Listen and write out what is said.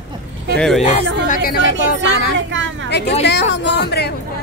Qué belleza. Que no me puedo parar. Es que ustedes son hombres.